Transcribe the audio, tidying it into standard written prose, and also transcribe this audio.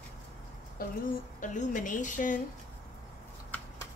Illumination.